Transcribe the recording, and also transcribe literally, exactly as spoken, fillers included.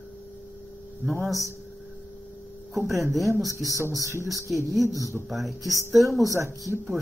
Nós compreendemos que somos filhos queridos do Pai, que estamos aqui por